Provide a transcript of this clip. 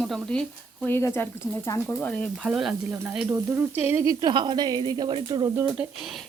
মোটামুটি হয়ে গেছে, আর কিছু নেই, চান করবো। আর ভালো লাগছিল না, এই রোদ্দুর উঠছে, এইদিকে একটু হাওয়া দেয়, এইদিকে আবার একটু রোদ্দুর ওঠে।